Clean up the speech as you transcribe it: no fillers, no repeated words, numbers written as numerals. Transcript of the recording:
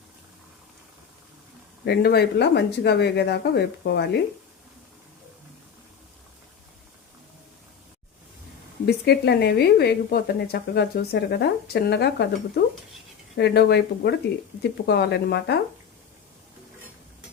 రెండు వైపులా మంచిగా వేగేదాకా వేపుకోవాలి. బిస్కెట్లు అనేవి వేగిపోతున్నాయి చక్కగా, చూసారు కదా. చిన్నగా కదుపుతూ రెండో వైపు కూడా తిప్పుకోవాలన్నమాట.